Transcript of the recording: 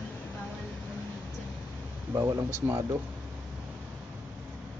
Bawal bumili dyan. Bawal ang pasmado.